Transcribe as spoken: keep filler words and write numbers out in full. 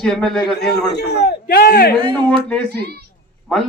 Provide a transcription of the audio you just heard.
ఎమ్మెల్యేగా నేను నిలబడుతున్నా. ఈ రెండు ఓట్లు వేసి మళ్ళీ.